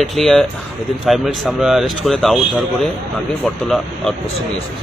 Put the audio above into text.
Within 5 minutes আমরা arrest করে দাও উদ্ধার করে ওনাকে বটতলা আউটপোস্টে নিয়ে এসেছি।